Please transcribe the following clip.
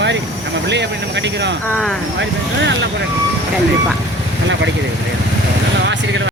மாதிரி நம்ம பிள்ளைய எப்படி நம்ம கண்டிக்கிறோம், அந்த மாதிரி நல்லா கண்டிப்பாக. நல்லா படிக்குது பிள்ளைகள். நல்லா ஆசிரியர்கள்.